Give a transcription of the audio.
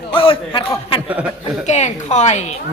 โอ้ยโอ้ยหันคอหันแกล้งคอย